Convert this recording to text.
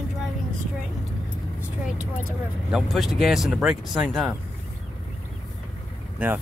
Driving straight towards the river. Don't push the gas and the brake at the same time. Now,